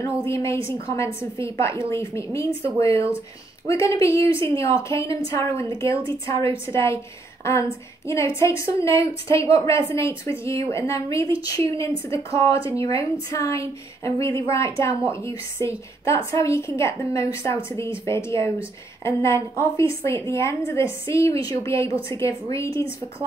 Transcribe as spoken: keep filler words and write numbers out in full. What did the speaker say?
And all the amazing comments and feedback you leave me. It means the world. We're going to be using the Arcanum Tarot and the Gilded Tarot today. And, you know, take some notes, take what resonates with you, and then really tune into the card in your own time and really write down what you see. That's how you can get the most out of these videos. And then, obviously, at the end of this series, you'll be able to give readings for clients.